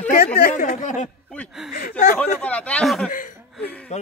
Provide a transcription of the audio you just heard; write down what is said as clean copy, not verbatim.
¿Qué te...? Uy, se me fue para atrás.